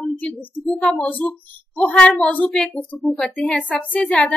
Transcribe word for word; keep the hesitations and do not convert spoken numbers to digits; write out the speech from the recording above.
उनकी गुफ्तगू का मौजू, वो हर मौजू पे गुफ्तगू करते हैं। सबसे ज्यादा।